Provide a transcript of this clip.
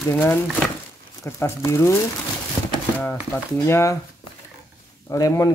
Dengan kertas biru. Nah, sepatunya lemon.